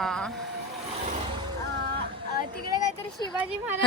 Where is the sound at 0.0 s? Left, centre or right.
Centre.